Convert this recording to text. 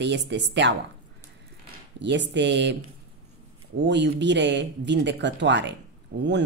Este steaua. Este o iubire vindecătoare, un